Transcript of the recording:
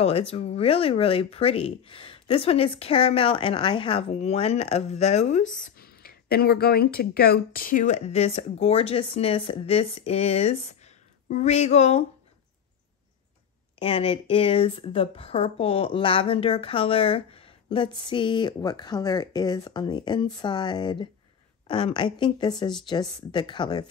It's really, really pretty. This one is Caramel, and I have one of those. Then we're going to go to this gorgeousness. This is Regal, and it is the purple lavender color. Let's see what color is on the inside. I think this is just the color.